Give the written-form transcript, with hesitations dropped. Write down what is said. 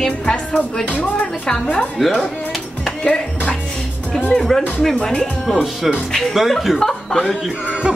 Impressed how good you are on the camera? Yeah? Give me a run for my money. Oh shit. Thank you. Thank you.